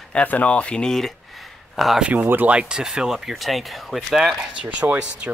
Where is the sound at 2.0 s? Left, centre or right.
Right.